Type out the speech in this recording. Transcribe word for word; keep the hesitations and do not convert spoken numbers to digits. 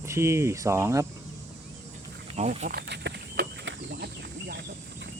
ที่สองครับ เอาครับ วัดใหญ่ครับ